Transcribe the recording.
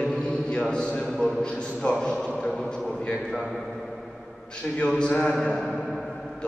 Lilia, symbol czystości tego człowieka, przywiązania do